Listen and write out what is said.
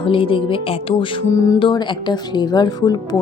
তাহলেই দেখবে এত সুন্দর একটা ফ্লেভারফুল।